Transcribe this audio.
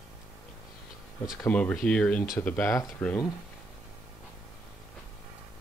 Let's come over here into the bathroom.